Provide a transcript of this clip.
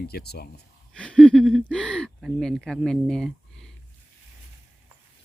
172 ฝันแม่นคักแม่นแน่